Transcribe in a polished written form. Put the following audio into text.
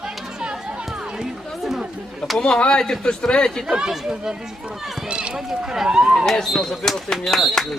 Та помагайте хтось третій там. Дуже коротко стоять. Вроді вперед. Конечно, забив той м'яч.